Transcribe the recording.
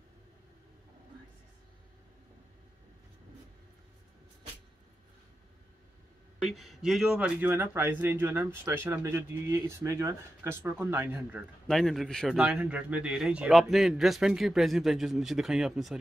ये जो हमारी जो है ना प्राइस रेंज जो है ना स्पेशल हमने जो दी है, इसमें जो है कस्टमर को 900 की शर्ट 900 में दे रहे हैं। और आपने ड्रेस पेंट की प्राइसिंग जो नीचे दिखाई है आपने सारी।